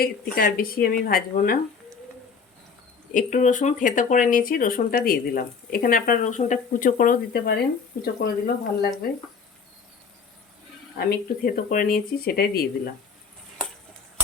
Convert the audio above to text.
এর থেকে আর বেশি আমি ভাজবো না। একটু রসুন থেতো করে নিয়েছি, রসুনটা দিয়ে দিলাম। এখানে আপনার রসুনটা কুচো করেও দিতে পারেন, কুচো করে দিলেও ভালো লাগবে। আমি একটু থেতো করে নিয়েছি, সেটাই দিয়ে দিলাম।